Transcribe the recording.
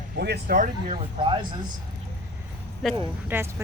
We'll get started here with prizes. Oh, that's.